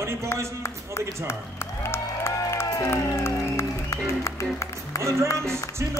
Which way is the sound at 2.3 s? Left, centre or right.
Left.